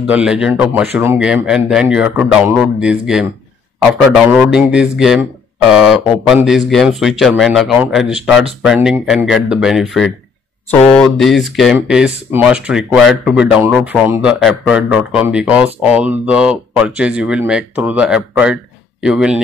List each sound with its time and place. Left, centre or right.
0.0 s speech: centre